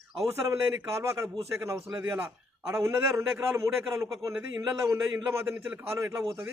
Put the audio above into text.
అవసరం లేని కాలువ అక్కడ భూసేకరణ అవసరం లేదు. అలా అక్కడ ఉన్నదే 2 ఎకరాలు 3 ఎకరాలు ఉన్నది, ఇళ్ళల్లో ఉన్నాయి, ఇండ్ల మధ్య నుంచి కాలువ ఎట్లా పోతుంది?